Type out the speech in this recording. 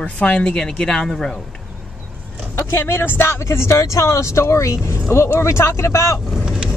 We're finally going to get on the road. Okay, I made him stop because he started telling a story. What were we talking about?